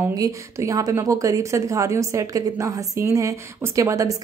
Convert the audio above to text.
तो यहाँ पे मैं आपको करीब से दिखा रही हूँ सेट का कितना हसीन है। उसके बाद अब इसका।